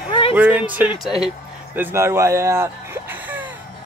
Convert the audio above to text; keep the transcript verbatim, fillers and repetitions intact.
We're in too deep. There's no way out.